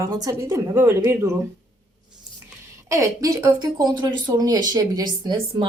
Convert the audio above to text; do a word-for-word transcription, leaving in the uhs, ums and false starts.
Anlatabildim mi? Böyle bir durum. Evet, bir öfke kontrolü sorunu yaşayabilirsiniz.